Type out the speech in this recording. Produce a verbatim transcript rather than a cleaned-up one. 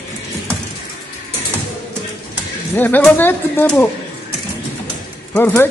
Ne, Memo, ne ettim Memo? Perfect.